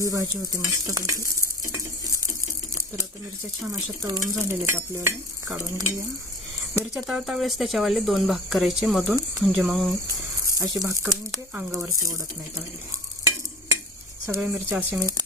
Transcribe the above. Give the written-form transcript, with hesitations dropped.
भाजी होते मस्तपैकी. तर आता मिरच्या छान अशा तळून झालेल्या आहेत आपल्याला, काढून घेऊया. मिरच्या तळता वेळेस त्याच्यावाले दोन भाग करायचे मधून, म्हणजे मग असे भाग करून जे अंगावरती उडत नाही तळलेले. सगळ्या मिरच्या असे मी.